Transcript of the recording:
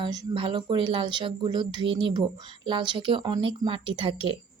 ভালো করে লাল শাকগুলো ধুয়ে নিব। লাল শাকে অনেক মাটি থাকে।